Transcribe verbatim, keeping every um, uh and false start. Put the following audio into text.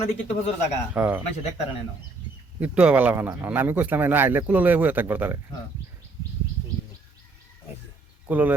দিকে তো ফজর জায়গা। হ্যাঁ। মানুষ দেখতারে না। একটু ভালো না, আমি কইছিলাম এনে আইলে কুলো লয়ে বইয়ে থাকবার তারে। হ্যাঁ। কুলো।